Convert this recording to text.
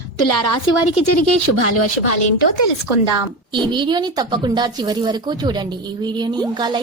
తులారాశి వారికి జరిగే శుభాలు అశుభాలేంటో తెలుసుకుందాం. ఈ వీడియోని తప్పకుండా చివరి వరకు చూడండి. ఈ వీడియోని ఇంకా లైక్